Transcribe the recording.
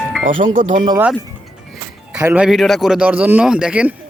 অসংখ্য ধন্যবাদ খায়রুল ভাই ভিডিওটা করে দেওয়ার জন্য। দেখেন।